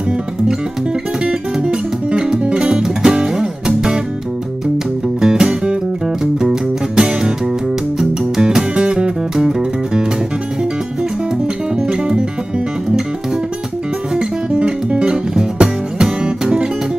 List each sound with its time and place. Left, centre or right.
1.2 s music: right
5.2 s music: centre
11.7 s music: centre
14.1 s music: right